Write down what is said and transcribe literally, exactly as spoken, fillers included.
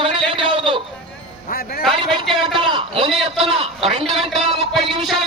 Late కావద్దు. కానీ బయట పెట్టాలా? ముందే చెప్తున్నా, రెండు గంటల ముప్పై నిమిషాలు.